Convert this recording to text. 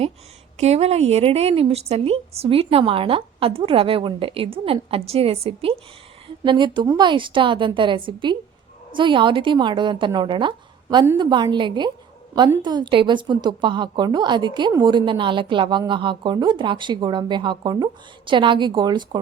ಕೇವಲ 2 ನಿಮಿಷದಲ್ಲಿ ಸ್ವೀಟ್ನ ಮಾಡೋಣ. ಅದು ರವೆ ಉಂಡೆ. ಇದು ನನ್ನ ಅಜ್ಜಿ ರೆಸಿಪಿ, ನನಗೆ ತುಂಬ ಇಷ್ಟ ಆದಂಥ ರೆಸಿಪಿ. ಸೊ ಯಾವ ರೀತಿ ಮಾಡೋದಂತ ನೋಡೋಣ. ಒಂದು ಬಾಣಲೆಗೆ 1 ಟೇಬಲ್ ಸ್ಪೂನ್ ತುಪ್ಪ ಹಾಕ್ಕೊಂಡು, ಅದಕ್ಕೆ 3ರಿಂದ 4 ಲವಂಗ ಹಾಕ್ಕೊಂಡು, ದ್ರಾಕ್ಷಿ ಗೋಡಂಬಿ ಹಾಕ್ಕೊಂಡು ಚೆನ್ನಾಗಿ ಗೋಳಿಸ್ಕೊಂಡು.